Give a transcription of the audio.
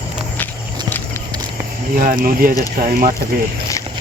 দীঘা নদী আছে একটা, এই মাঠটা পেয়ে।